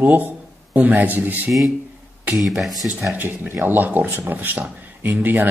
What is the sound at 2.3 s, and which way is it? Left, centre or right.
Speech, centre.